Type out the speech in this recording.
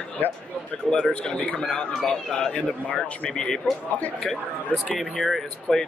Yep. Pickle Letter is going to be coming out in about end of March, maybe April. Okay. This game here is played.